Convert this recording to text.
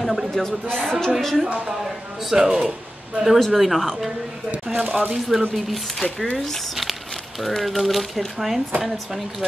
Nobody deals with this situation, so there was really no help. I have all these little baby stickers for the little kid clients, and it's funny because I